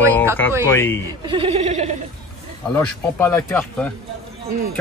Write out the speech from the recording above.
かっこいい。 Alors je prends pas la carte, hein.